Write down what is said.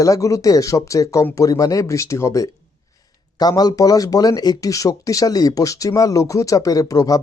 জেলাগুলোতে সবচেয়ে কম পরিমাণে বৃষ্টি হবে। কামাল পলাশ বলেন, একটি শক্তিশালী পশ্চিমা লঘুচাপের প্রভাব।